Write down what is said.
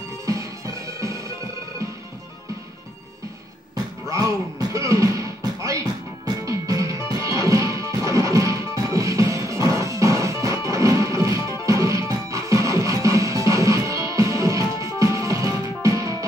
Round two, fight!